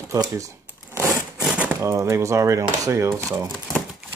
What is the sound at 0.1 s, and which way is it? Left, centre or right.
Speech, right.